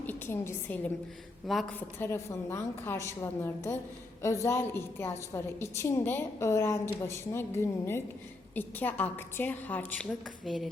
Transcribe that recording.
II. Selim Vakfı tarafından karşılanırdı. Özel ihtiyaçları için de öğrenci başına günlük 2 akçe harçlık verilirdi.